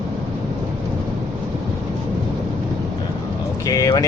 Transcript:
โอเควันนี้